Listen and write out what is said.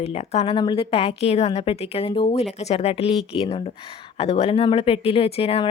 കാരണം നമ്മളിത് പാക്ക് ചെയ്ത് വന്നപ്പോഴത്തേക്ക് അതിന്റെ ഓയിലൊക്കെ ചെറുതായിട്ട് ലീക്ക് ചെയ്യുന്നുണ്ട്. അതുപോലെ തന്നെ നമ്മൾ പെട്ടിയിൽ വെച്ച് കഴിഞ്ഞാൽ നമ്മുടെ.